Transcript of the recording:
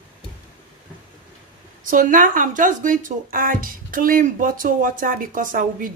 So now I'm just going to add clean bottled water because I will be